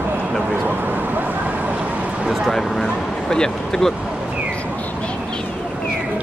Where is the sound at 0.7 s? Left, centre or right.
Right.